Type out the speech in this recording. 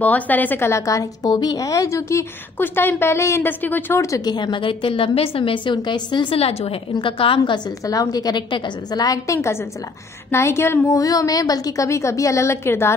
बहुत सारे ऐसे कलाकार हैं वो भी हैं जो कि कुछ टाइम पहले ही इंडस्ट्री को छोड़ चुके हैं, मगर इतने लंबे समय से उनका ये सिलसिला जो है, उनका काम का सिलसिला, उनके कैरेक्टर का सिलसिला, एक्टिंग का सिलसिला, ना ही केवल मूवियों में बल्कि कभी कभी अलग अलग किरदारों।